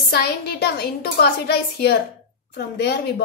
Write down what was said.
Sin theta into cos theta is here. From there we